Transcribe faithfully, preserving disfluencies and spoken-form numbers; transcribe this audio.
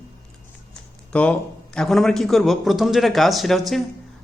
তো এখন আমরা কি করব? প্রথম যেটা কাজ সেটা হচ্ছে